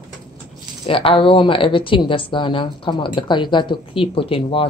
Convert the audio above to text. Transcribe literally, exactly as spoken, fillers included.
The aroma, everything that's gonna come out, because you got to keep putting water.